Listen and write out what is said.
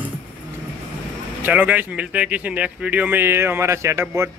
चलो गाइस, मिलते हैं किसी नेक्स्ट वीडियो में। ये हमारा सेटअप बहुत।